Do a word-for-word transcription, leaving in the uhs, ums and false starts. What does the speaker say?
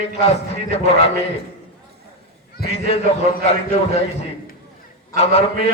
Class থ্রিতে পড়া মেয়ে, ব্রিজে যখন গাড়িতে উঠাইছি, আমার মেয়ে।